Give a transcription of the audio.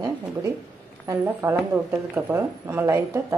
இப்படி நல்லா கலந்து விட்டதுக்கப்புறம் நம்ம லைட்டாக.